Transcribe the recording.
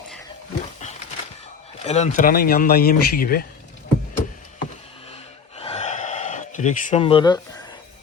Bu Elantra'nın yandan yemişi gibi. Direksiyon böyle.